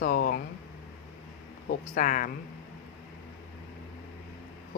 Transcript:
2 63